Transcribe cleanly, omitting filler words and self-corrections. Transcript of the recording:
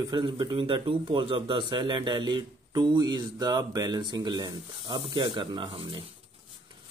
Difference between the two poles of the cell and L2 is the balancing length. अब क्या करना हमने?